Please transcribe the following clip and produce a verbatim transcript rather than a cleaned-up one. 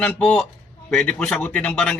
Po, pwede po sagutin ng barangay.